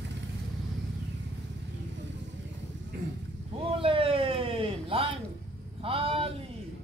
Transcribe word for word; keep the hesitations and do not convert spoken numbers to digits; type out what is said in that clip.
Fully line khali.